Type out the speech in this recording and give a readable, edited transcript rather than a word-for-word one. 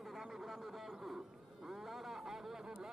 نامی گرامی دوڑ دی۔ لاڑا آ گیا جی۔